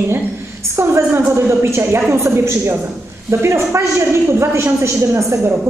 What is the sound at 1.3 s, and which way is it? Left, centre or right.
A woman's voice, right.